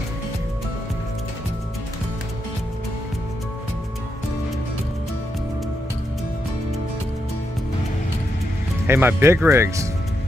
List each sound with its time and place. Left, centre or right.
8.8 s speech: centre